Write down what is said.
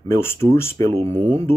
Meus tours pelo mundo.